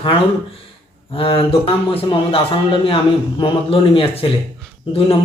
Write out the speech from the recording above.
খাঁড়ুল দোকান হয়েছে মোহাম্মদ আসানুল্লাহ মিয়া, আমি মোহাম্মদ লনি মিয়ার ছেলে। 2 নম্বর।